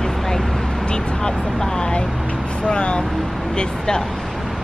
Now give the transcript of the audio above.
Just like detoxify from this stuff.